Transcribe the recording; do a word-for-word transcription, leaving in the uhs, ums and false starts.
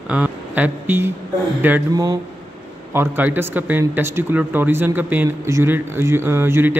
एपिडिडिमो orchitis का pen, testicular torsion का pen, ureteric.